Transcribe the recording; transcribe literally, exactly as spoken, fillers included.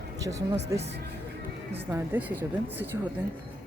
Зараз у нас десь, не знаю, десять-одинадцять годин.